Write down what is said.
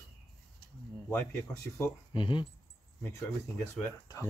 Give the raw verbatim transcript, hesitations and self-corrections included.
Wipe it across your foot. Mm-hmm. Make sure everything gets wet.